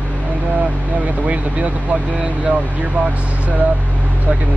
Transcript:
And yeah, we got the weight of the vehicle plugged in. We got all the gearbox set up so I can